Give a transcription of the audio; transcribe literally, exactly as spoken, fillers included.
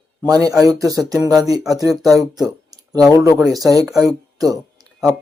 माने, आयुक्त सत्यम गांधी, अतिरिक्त आयुक्त राहुल रोकडे, सहाय्यक आयुक्त.